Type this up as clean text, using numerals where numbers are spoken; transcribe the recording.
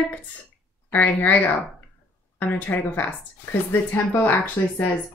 All right, here I go. I'm gonna try to go fast because the tempo actually says